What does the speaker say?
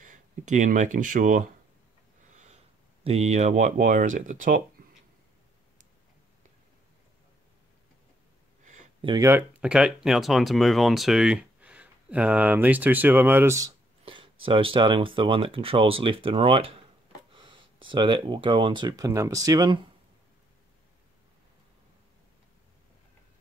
Again, making sure the white wire is at the top. There we go. Okay, now time to move on to these two servo motors. So starting with the one that controls left and right. So that will go on to pin number 7.